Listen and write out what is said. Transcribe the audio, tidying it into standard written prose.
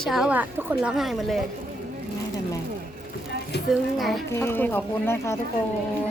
เช้าอ่ะ ทุกคนร้องไห้หมดเลย ไม่ทำไม ซึ้งไง โอเค ขอบคุณนะคะทุกคน